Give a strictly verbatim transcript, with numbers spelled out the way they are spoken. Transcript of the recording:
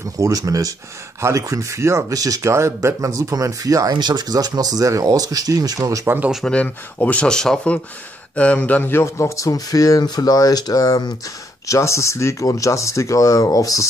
Hole ich mir nicht. Harley Quinn vier, richtig geil. Batman Superman vier, eigentlich habe ich gesagt, ich bin aus der Serie ausgestiegen. Ich bin mal gespannt, ob ich mir den, ob ich das schaffe. Ähm, dann hier auch noch zu empfehlen, vielleicht ähm, Justice League und Justice League äh, of the